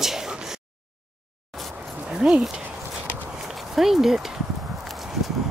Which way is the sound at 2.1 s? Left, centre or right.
Centre.